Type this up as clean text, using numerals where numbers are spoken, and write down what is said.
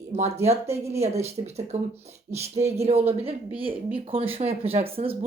Maddiyatla ilgili ya da işte bir takım işle ilgili olabilir. Bir konuşma yapacaksınız.